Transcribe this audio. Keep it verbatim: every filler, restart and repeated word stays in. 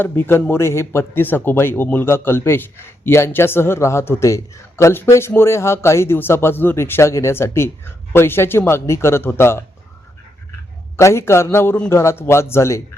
भिकन मोरे हे पत्नी सकुबाई व मुलगा कल्पेश यांच्यासह राहत होते. कल्पेश मोरे हा काही दिवसापासून रिक्षा घेण्यासाठी पैशाची मागणी करत होता. काही कारणावरून घरात वाद झाले.